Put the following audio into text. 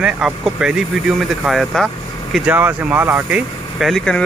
मैंने आपको पहली वीडियो में दिखाया था कि जावा से माल आके पहली कन्वेयर।